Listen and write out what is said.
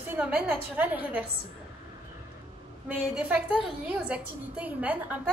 Phénomène naturel et réversible. Mais des facteurs liés aux activités humaines impactent